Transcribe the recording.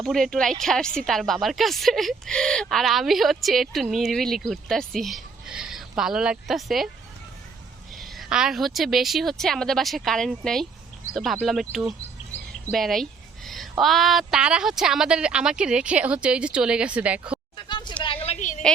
বাবুর একটু রাইখা আসছি তার বাবার কাছে, আর আমি হচ্ছে একটু নিরিবিলি ঘুরতাছি, ভালো লাগতাছে। আর হচ্ছে বেশি হচ্ছে আমাদের বাসায় কারেন্ট নাই, তো ভাবলাম একটু বেড়াই। তারা হচ্ছে আমাকে রেখে হচ্ছে এই যে চলে গেছে, দেখো।